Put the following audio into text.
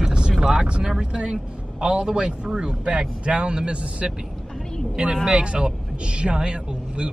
The Soo Locks and everything, all the way through back down the Mississippi. And it makes a giant loop.